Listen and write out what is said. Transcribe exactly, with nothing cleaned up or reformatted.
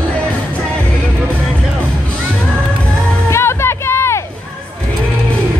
Go, Beckett!